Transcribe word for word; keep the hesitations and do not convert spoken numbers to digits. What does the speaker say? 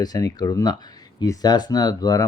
అని ఇక్కడున్న ఈ శాసనాల ద్వారా.